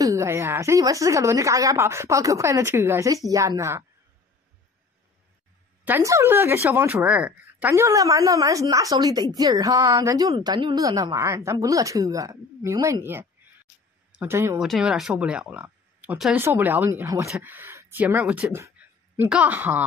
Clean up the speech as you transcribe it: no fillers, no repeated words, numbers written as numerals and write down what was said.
呀？谁喜欢四个轮子嘎嘎跑跑可快的车？谁喜欢呢？咱就乐个消防锤儿，咱就乐玩意儿那玩意儿拿手里得劲儿哈，咱就乐那玩意儿，咱不乐车，明白你？我真有点受不了了，我真受不了你了，我这姐妹儿，我这你干哈？